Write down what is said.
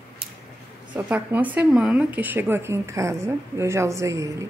Só tá com uma semana que chegou aqui em casa, eu já usei ele.